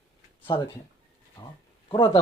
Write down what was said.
စသဖြင့်နော်။ ကိုရော။